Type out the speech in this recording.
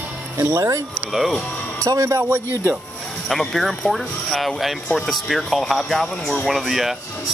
And Larry? Hello. Tell me about what you do. I'm a beer importer. I import this beer called Hobgoblin. We're one of the